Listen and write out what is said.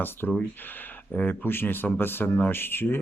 Nastrój, później są bezsenności.